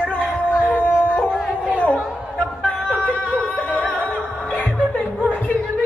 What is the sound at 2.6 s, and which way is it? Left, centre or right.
Music, left.